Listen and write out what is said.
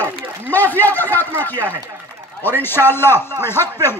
Mafia का खात्मा किया है और इंशाअल्लाह मैं हक पे हूँ।